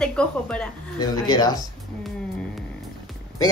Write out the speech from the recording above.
Te cojo para... De donde quieras. Venga.